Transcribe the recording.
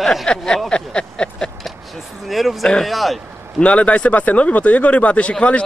Chłopie. Nie rób ze mnie jaj. No ale daj Sebastianowi, bo to jego ryba, ty się chwalisz.